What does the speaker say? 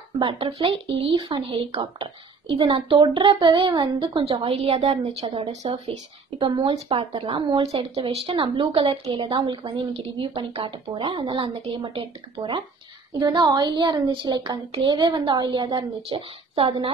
Butterfly, leaf and helicopter. இது நான் தொடுறப்பவே வந்து கொஞ்சம் ஆயிலியாக தான் இருந்துச்சு அதோட சர்ஃபேஸ். இப்போ மோல்ஸ் பார்த்துடலாம். மோல்ஸ் எடுத்து வச்சுட்டு நான் ப்ளூ கலர் க்ளேல தான் உங்களுக்கு வந்து இன்றைக்கி ரிவ்யூ பண்ணி காட்ட போகிறேன். அதனால் அந்த க்ளே மட்டும் எடுத்துக்க போகிறேன். இது வந்து ஆயிலியாக இருந்துச்சு, லைக் அந்த க்ளேவே வந்து ஆயிலியாக தான் இருந்துச்சு. ஸோ அதனால